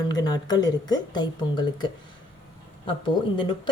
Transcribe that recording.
நாட்கள் இருக்குது தைப்பொங்கலுக்கு. அப்போது இந்த